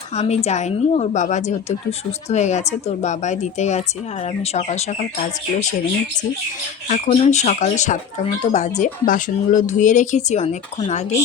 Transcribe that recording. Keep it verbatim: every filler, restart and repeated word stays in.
আমি যাইনি, ওর বাবা যেহেতু একটু সুস্থ হয়ে গেছে, তোর বাবাই দিতে গেছে। আর আমি সকাল সকাল কাজগুলো সেরে নিচ্ছি। এখন ওই সকাল সাতটা মতো বাজে। বাসনগুলো ধুয়ে রেখেছি অনেকক্ষণ আগে।